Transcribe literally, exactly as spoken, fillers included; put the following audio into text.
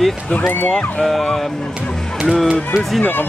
Et devant moi, euh, le Buzzin.